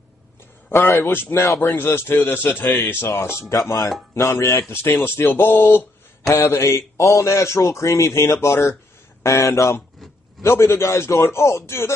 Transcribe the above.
Alright, which now brings us to the satay sauce. Got my non-reactive stainless steel bowl, have a all-natural creamy peanut butter, and there'll be the guys going, oh, dude,